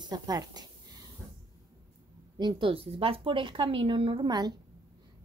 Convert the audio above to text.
Esta parte. Entonces vas por el camino normal.